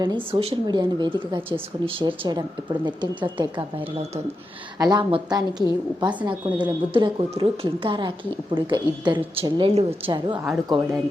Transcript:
Social మీడియాని వేదికగా చేసుకుని షేర్ చేయడం ఇప్పుడు నెట్టింట్లో తెగ వైరల్ అవుతోంది. అలా మొత్తానికి ఉపాసన కొణిదెల ముద్దుల కూతురు క్లింకారాకి ఇప్పుడు ఇక ఇద్దరు చెల్లెళ్ళు వచ్చారు ఆడుకోవడానికి.